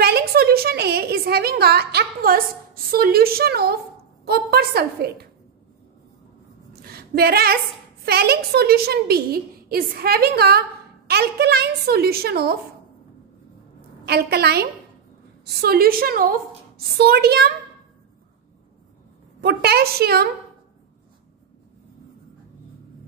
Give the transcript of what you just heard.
Fehling solution A is having a aqueous solution of copper sulfate, whereas Fehling solution B is having a alkaline solution of sodium potassium.